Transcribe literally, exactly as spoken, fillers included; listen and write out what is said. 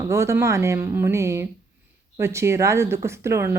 గౌతమ అనే ముని వచ్చి రాజు దుఃఖస్థితిలో.